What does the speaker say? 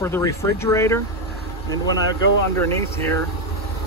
For the refrigerator. And when I go underneath here,